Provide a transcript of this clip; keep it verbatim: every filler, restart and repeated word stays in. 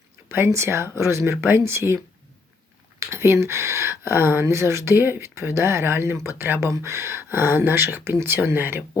Пенсія, розмір пенсії, він не завжди відповідає реальним потребам наших пенсіонерів.